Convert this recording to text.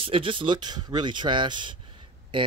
It just looked really trash.